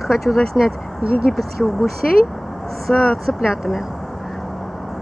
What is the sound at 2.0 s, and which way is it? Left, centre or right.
Speech, centre.